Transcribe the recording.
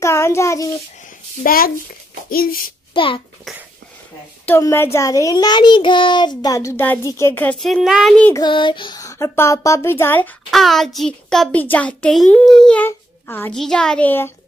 कहाँ जा रही हूँ? Bag is pack. तो मैं जा रही हूँ नानी घर, दादू दादी के घर से नानी घर। और पापा भी जा रहे, आज ही, कभी जाते ही नहीं है, आज ही जा रहे हैं।